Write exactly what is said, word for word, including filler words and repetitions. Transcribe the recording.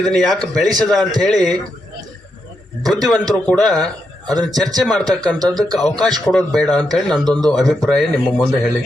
ಇದನ್ನು ಯಾಕೆ ಬೆಳೆಸದ ಅಂತ ಹೇಳಿ ಬುದ್ಧಿವಂತರು ಕೂಡ ಅದನ್ನು ಚರ್ಚೆ ಮಾಡ್ತಕ್ಕಂಥದ್ದಕ್ಕೆ ಅವಕಾಶ ಕೊಡೋದು ಬೇಡ ಅಂತೇಳಿ ನಂದೊಂದು ಅಭಿಪ್ರಾಯ ನಿಮ್ಮ ಮುಂದೆ ಹೇಳಿ.